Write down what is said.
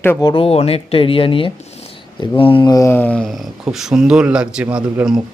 বড় অনেকটা এরিয়া নিয়ে এবং খুব সুন্দর লাগছে মা দুর্গার মুখ।